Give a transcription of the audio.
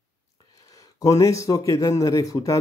Con esto quedan refutados.